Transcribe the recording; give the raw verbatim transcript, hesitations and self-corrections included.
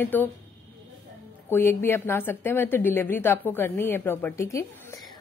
तो कोई एक भी अपना सकते हैं, वैसे तो डिलीवरी तो आपको करनी है प्रॉपर्टी की।